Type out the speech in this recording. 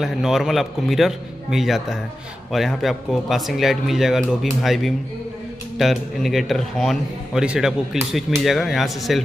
है। नॉर्मल आपको मिरर मिल जाता है और यहाँ पे आपको पासिंग लाइट मिल जाएगा, low beam, high beam, turn indicator, horn और इस साइड आपको किल स्विच मिल जाएगा। यहाँ से सेल्फ।